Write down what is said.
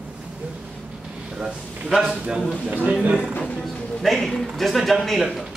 Rust नहीं, जिसमें जंग नहीं लगता।